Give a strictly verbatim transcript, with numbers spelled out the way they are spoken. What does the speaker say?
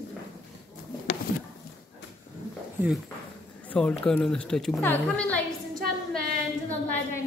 एक सॉल्ट का उन्होंने स्टैचू बनाया। So come in, ladies and gentlemen, do not let.